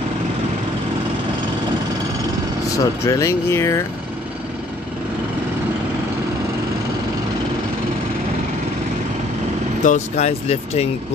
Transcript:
So drilling here. Those guys lifting